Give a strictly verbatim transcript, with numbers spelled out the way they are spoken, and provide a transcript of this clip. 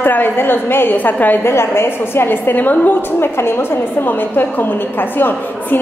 A través de los medios, a través de las redes sociales. Tenemos muchos mecanismos en este momento de comunicación. Sin